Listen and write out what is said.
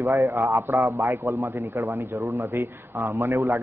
સિવાય આપણા બાય કોલમાંથી નીકળવાની જરૂર નથી. મને એવું લાગે.